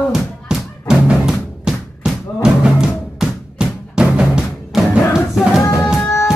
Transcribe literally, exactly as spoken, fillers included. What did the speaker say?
Oh.